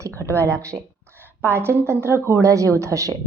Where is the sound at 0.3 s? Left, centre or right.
Right.